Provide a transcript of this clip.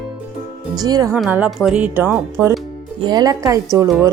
ஜீரகம் நல்லா பொரியட்டும். ஏலக்காய் தூள் ஒரு